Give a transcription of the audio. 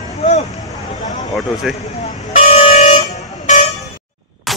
Auto से।